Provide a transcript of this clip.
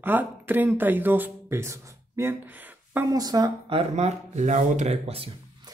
A 32 pesos. Bien, vamos a armar la otra ecuación.